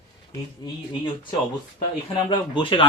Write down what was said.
এই এই এই হচ্ছে অবস্থা। এখানে আমরা বসে গান।